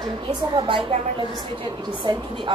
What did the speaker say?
In case of a bicameral legislature, it is sent to the